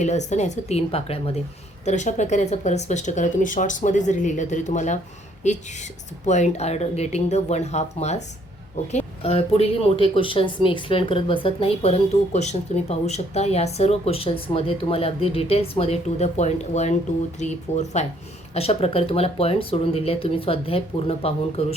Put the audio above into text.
असतं आणि याचं तीन पाकळ्यामध्ये. तर अशा प्रकारे याचा फरक स्पष्ट करा. तुम्ही शॉर्ट्समध्ये जरी लिहिलं तरी तुम्हाला each point are getting the one half marks, okay. पुढील मोठे क्वेश्चन्स मी एक्सप्लेन करत बसत नाही, परंतु क्वेश्चन्स तुम्ही पाहू शकता. या सर्व क्वेश्चन्समध्ये तुम्हाला अगदी डिटेल्समध्ये to the point 1, 2, 3, 4, 5 अशा प्रकारे तुम्हाला पॉईंट सोडून दिले आहे. तुम्ही स्वाध्याय पूर्ण पाहून करू.